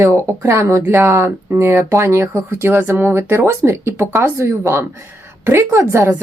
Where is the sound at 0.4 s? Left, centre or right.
Right.